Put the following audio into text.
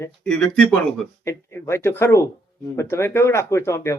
એ વ્યક્તિપણું છે. ભાઈ તો ખરું, પણ તમે કયું રાખવું છે તમારે બે?